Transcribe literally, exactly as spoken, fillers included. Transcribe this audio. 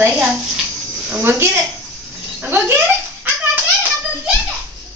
Leah. I'm gonna get it. I'm gonna get it. I'm gonna get it. I'm gonna get it.